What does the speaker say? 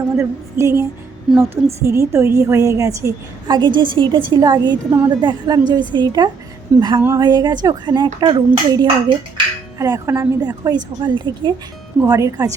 আমাদের বিল্ডিংয়ে নতুন সিঁড়ি তৈরি হয়ে গেছে। আগে যে সিঁড়িটা ছিল, আগেই তো তোমাদের দেখালাম যে ওই সিঁড়িটা ভাঙা হয়ে গেছে, ওখানে একটা রুম তৈরি হবে। আর এখন আমি দেখো এই সকাল থেকে ঘরের কাজ।